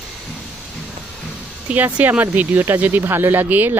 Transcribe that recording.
ঠিক আছে, আমার ভিডিওটা যদি ভালো লাগে।